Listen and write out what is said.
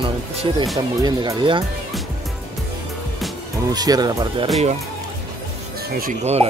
97, que están muy bien de calidad. Con un cierre en la parte de arriba. Son $5.